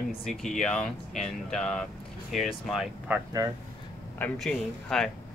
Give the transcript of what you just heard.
I'm Ziqi Yang, and here's my partner. I'm Jing. Hi.